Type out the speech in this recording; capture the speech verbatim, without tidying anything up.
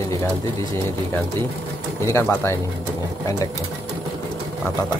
Diganti, di sini diganti. Ini kan patah ini bentuknya, pendek ya. Patah tak.